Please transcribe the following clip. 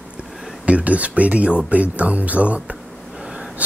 Give this video a big thumbs up.